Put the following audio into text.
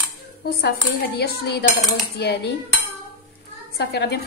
وصافي هذه هي الشليضه الروز ديالي. صافي غادي.